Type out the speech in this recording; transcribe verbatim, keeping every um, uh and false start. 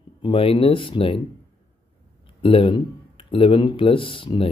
minus nine, eleven, eleven plus nine.